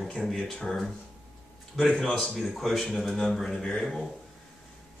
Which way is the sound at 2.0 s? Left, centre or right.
Centre.